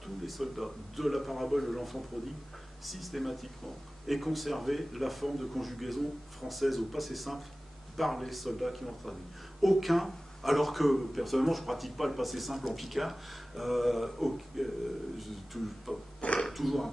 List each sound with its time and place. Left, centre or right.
0.0 s speech: centre
16.2 s speech: left
16.5 s speech: centre